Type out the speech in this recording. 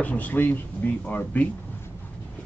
Some sleeves, BRB.